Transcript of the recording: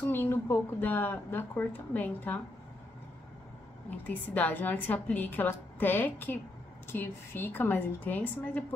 Sumindo um pouco da cor também, tá? A intensidade. Na hora que você aplica, ela até que fica mais intensa, mas depois.